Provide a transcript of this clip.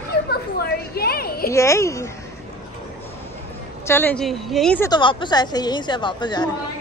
Before, yay! यही चलें जी, यहीं से तो वापस आए थे, यहीं से अब वापस जा रहे हैं।